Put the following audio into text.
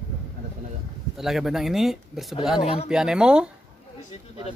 Telaga Bintang ini bersebelahan dengan Pianemo.